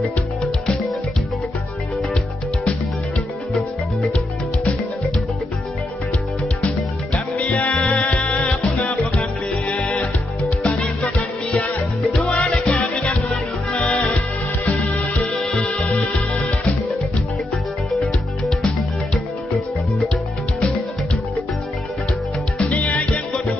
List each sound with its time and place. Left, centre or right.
7.3 s music: left
12.1 s music: centre
13.7 s music: left
14.0 s music: left
22.6 s music: left